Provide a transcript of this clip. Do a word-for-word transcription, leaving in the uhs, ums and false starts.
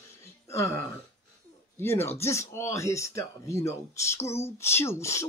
Uh, you know, just all his stuff, you know, screw, chew,